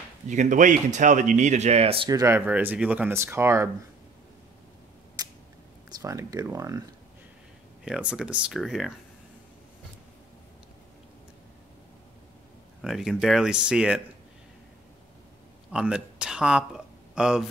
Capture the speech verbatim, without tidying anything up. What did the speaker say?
You can, the way you can tell that you need a J I S screwdriver is if you look on this carb. Let's find a good one. Here, let's look at this screw here. I don't know if you can barely see it. On the top of